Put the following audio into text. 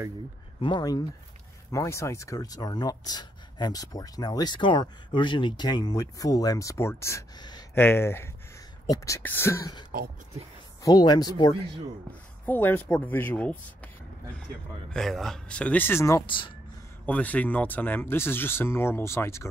You. My side skirts are not M Sport. Now this car originally came with full M Sport optics. Optics. Full M Sport. Visuals. Full M Sport visuals. Yeah. So this is not, obviously not an M. This is just a normal side skirt.